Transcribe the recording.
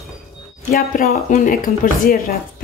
Ja pra, unë e kam përzier rreth.